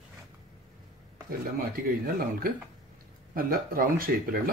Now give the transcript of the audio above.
എല്ലാം മാറ്റി കഴിഞ്ഞാൽ നമ്മൾക്ക് നല്ല റൗണ്ട് ഷേപ്പിലുള്ള